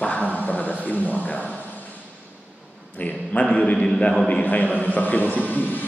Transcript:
Paham terhadap ilmu agama. Iya. Man yuridillahu bihi khairan yufaqihu fid din.